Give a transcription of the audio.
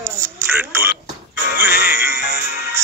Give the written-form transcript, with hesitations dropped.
Red Bull. Wings.